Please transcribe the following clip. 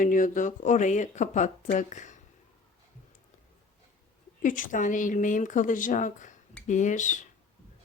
Dönüyorduk. Orayı kapattık. 3 tane ilmeğim kalacak. 1.